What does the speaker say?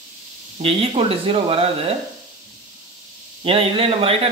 இங்கே equal to 0 வராது, ஏன்னா இதுலேயே நம்ம ரைட் ஹேண்ட்.